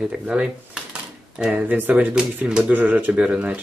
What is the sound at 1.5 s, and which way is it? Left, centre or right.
Speech, right.